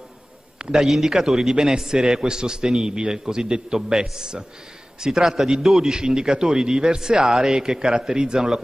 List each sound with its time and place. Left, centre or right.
0.7 s a man's voice: centre